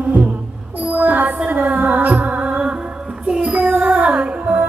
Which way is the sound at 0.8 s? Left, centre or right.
Right.